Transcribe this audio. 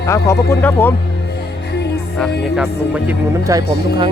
ขอบพระคุณครับผม นี่ครับลุงมาจิบหนุนน้ำใจผมทุกครั้ง